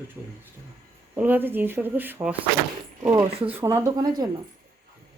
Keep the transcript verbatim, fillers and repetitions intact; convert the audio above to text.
চল্লিশ টাকা। কলকাতাতে জিনিসপত্র খুব সস্তা। ও, শুধু সোনার দোকানের জন্য?